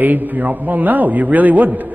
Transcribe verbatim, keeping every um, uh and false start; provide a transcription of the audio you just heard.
Your own? Well, no, you really wouldn't.